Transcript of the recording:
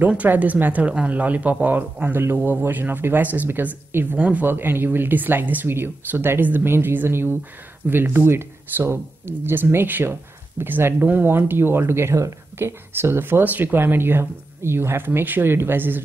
Don't try this method on Lollipop or on the lower version of devices because it won't work and you will dislike this video. So that is the main reason you will do it. So just make sure, because I don't want you all to get hurt. Okay, so the first requirement, you have to make sure your device is